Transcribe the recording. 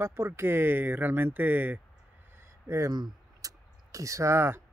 Porque realmente quizá.